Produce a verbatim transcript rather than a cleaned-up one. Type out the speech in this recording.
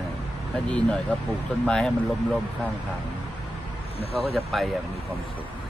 ถ้าดีหน่อยก็ปลูกต้นไม้ให้มันร่มๆข้างทาง แล้วเขาก็จะไปอย่างมีความสุข